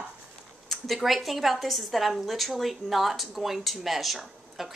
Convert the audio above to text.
The great thing about this is that I'm literally not going to measure.